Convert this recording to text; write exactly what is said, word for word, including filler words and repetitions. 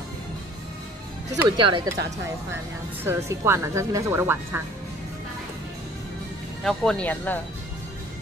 这是我叫了一个杂菜饭，这样吃习惯了，这今天是我的晚餐。要过年了。